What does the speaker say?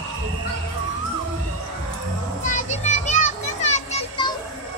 दादी, मैं भी आपके साथ चलता हूँ।